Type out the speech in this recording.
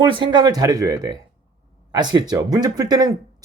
생각을 잘해줘야 돼. 아시겠죠? 문제 풀 때는.